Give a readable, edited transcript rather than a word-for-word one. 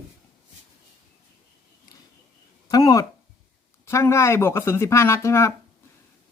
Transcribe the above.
ทั้งหมด ช่างได้บวกกระสุน15 นัดใช่ไหมครับ